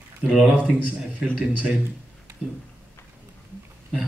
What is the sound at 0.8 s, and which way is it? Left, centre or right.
Speech, right.